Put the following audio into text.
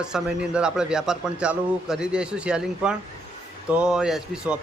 સમયની અંદર આપણે વ્યાપાર પણ ચાલુ કરી દઈશું, સેલિંગ પણ. તો એસપી શોપ.